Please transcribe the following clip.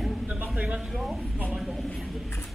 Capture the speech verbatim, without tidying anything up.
Und dann macht da jemand Tür auf, mach mal auf.